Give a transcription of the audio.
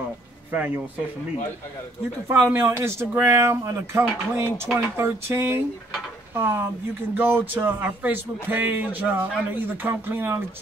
Find you on social media? You can follow me on Instagram under Come Clean 2013. You can go to our Facebook page under either Come Clean on